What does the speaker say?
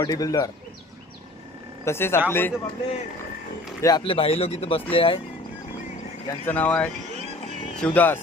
Body builder. तसेच आपले हे आपले भाई लोक इथे बसले आहे. यांचं नाव आहे शिवदास.